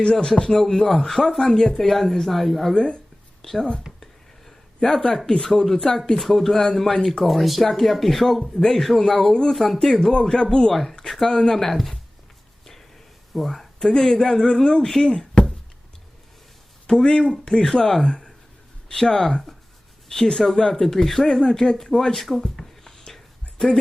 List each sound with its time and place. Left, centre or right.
0.0 s a man's voice: left
1.9 s speech: centre
2.7 s speech: left
3.4 s speech: centre
4.0 s a sound: centre
6.2 s a man's voice: centre
13.3 s a man's voice: centre
15.1 s a sound: centre
17.0 s a man's voice: centre
18.0 s a man's voice: left; by 23.8 s centre